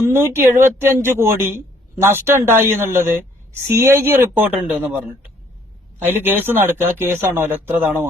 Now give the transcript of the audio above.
375 കോടി നഷ്ടമുണ്ടായി എന്നുള്ളത് CAG report ഉണ്ട് എന്ന് പറഞ്ഞിട്ട് അതിൽ കേസ് നടക്കുക. കേസാണോ എത്ര തവണ.